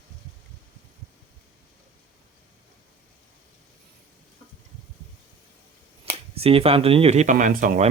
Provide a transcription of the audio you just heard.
ซีฟาร์มตัวนี้อยู่ที่ประมาณ200